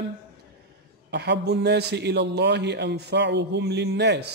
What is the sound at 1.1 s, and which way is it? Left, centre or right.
Speech, right.